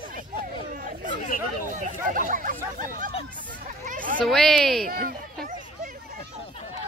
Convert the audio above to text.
Sweet.